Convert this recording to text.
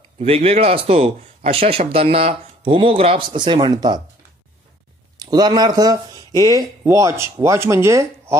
वेगवेगळा असतो, अशा शब्दांना होमोग्राफ्स असे म्हणतात. उदाहरणार्थ, ए वॉच, वॉच म्हणजे.